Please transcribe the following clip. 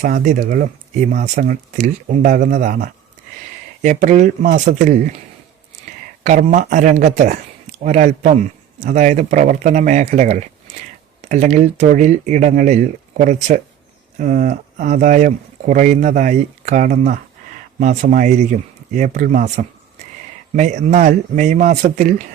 സാധ്യതകളും ഈ മാസത്തിൽ ഉണ്ടാകുന്നതാണ്. ഏപ്രിൽ മാസത്തിൽ കർമ്മ രംഗത്ത് ഒരൽപ്പം, അതായത് പ്രവർത്തന മേഖലകൾ അല്ലെങ്കിൽ തൊഴിൽ ഇടങ്ങളിൽ കുറച്ച് ആദായം കുറയുന്നതായി കാണുന്ന മാസമായിരിക്കും ഏപ്രിൽ മാസം. എന്നാൽ മെയ് മാസത്തിൽ